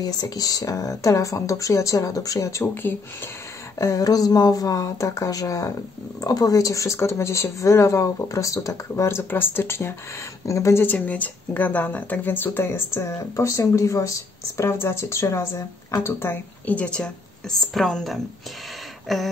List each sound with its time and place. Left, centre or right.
0.0 s speech: left
2.6 s speech: left
3.7 s speech: left
10.4 s speech: left
10.9 s speech: centre; by 14.1 s left
14.6 s speech: left
16.7 s a woman's voice: centre
19.1 s a sound: centre